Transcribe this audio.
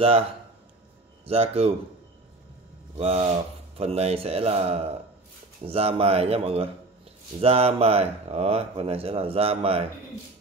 Da cừu. Và phần này sẽ là da mài nhé mọi người. Da mài đó, phần này sẽ là da mài.